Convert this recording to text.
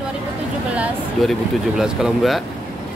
2017. 2017. Kalau Mbak?